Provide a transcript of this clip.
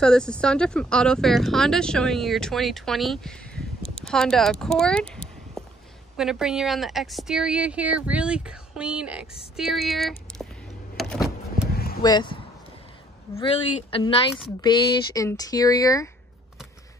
So this is Sandra from AutoFair Honda showing you your 2020 Honda Accord. I'm going to bring you around the exterior here. Really clean exterior with really a nice beige interior.